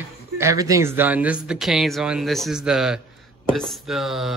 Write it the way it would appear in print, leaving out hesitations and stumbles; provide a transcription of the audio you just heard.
Everything's done. This is the Canes one. This is the.